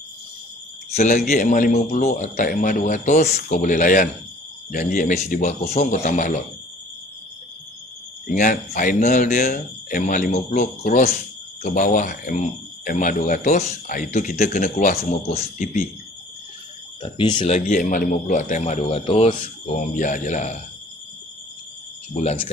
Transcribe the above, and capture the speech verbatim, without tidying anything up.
Selagi M A lima puluh atau M A dua ratus, kau boleh layan. Janji M A C D bawah kosong, kau tambah lot. Ingat, final dia M A lima puluh cross ke bawah M A dua ratus, ha, itu kita kena keluar semua post T P. Tapi selagi M A lima puluh atau M A dua ratus, korang biar je lah. Sebulan sekali.